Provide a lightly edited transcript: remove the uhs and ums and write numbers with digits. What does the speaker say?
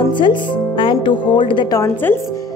Tonsils and to hold the tonsils.